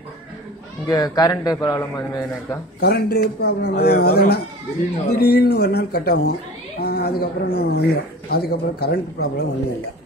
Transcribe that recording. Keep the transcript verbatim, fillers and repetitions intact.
இங்கே current problem அது மாதிரி எதுனா இருக்கா? கரண்ட்டு ப்ராப்ளம் அதெல்லாம் திடீர்னு ஒரு நாள் கட் ஆகும். அதுக்கப்புறம் வந்துடும். அதுக்கப்புறம் கரண்ட் ப்ராப்ளம் ஒன்றும் இல்லை.